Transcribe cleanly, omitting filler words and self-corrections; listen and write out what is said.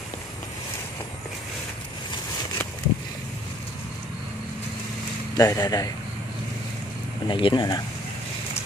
Đây đây đây. Bên này dính rồi nè.